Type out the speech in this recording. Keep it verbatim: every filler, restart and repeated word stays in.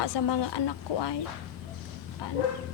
Sa mga anak ko ay ano.